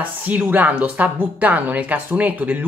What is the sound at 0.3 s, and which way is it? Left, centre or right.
Speech, right.